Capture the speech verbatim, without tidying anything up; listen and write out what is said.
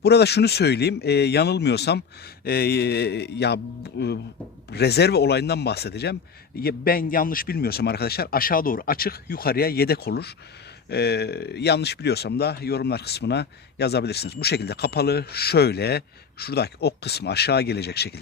Burada şunu söyleyeyim, e, yanılmıyorsam e, ya e, rezerve olayından bahsedeceğim. Ya ben yanlış bilmiyorsam arkadaşlar, aşağı doğru açık, yukarıya yedek olur. E, yanlış biliyorsam da yorumlar kısmına yazabilirsiniz. Bu şekilde kapalı, şöyle şuradaki ok kısmı aşağı gelecek şekilde.